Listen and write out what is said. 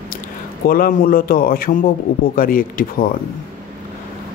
কলা মূলত অসম্ভব উপকারী একটি ফল।